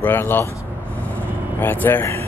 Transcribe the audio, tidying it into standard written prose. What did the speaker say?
Brother-in-law right there.